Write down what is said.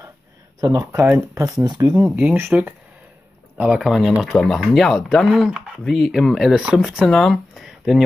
Es hat noch kein passendes Gegenstück, aber kann man ja noch dran machen. Ja, dann wie im LS15er, der